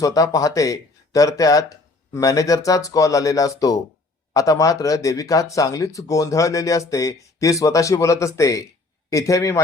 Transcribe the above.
स्वतः पाहते तर त्यात मॅनेजरचाच कॉल आलेला असतो. आता मात्र देविका चांगलीच गोंधळलेली असते. ती स्वतःशी बोलत असते, इथे मी.